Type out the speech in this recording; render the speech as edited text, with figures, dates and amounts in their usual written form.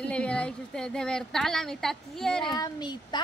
Le hubiera dicho usted, de verdad la mitad quiere. La mitad.